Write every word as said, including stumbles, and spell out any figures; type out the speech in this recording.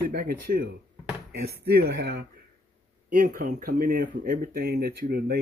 Sit back and chill and still have income coming in from everything that you done laid.